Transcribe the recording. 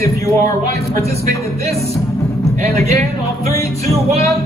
If you are wanting to participate in this, and again, on 3, 2, 1.